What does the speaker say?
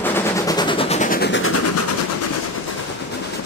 (no speech)